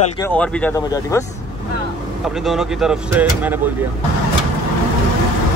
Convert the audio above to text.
डाल के और भी ज़्यादा मजा आती। बस अपने दोनों की तरफ से मैंने बोल दिया।